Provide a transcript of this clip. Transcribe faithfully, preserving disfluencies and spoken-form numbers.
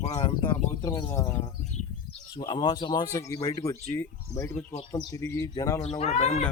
అంత పవిత్రమైన అమావాస్య అమావాస్యకి బయటకు వచ్చి బయటకు వచ్చి మొత్తం తిరిగి జనాలు ఉన్నా కూడా భయం.